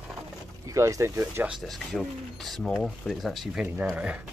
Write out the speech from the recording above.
You guys don't do it justice because you're small, but it's actually really narrow.